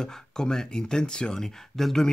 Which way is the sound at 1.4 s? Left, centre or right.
Centre.